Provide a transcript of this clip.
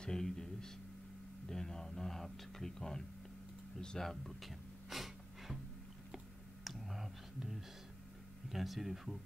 Take this, then I'll now have to click on reserve booking. I have this, you can see the full.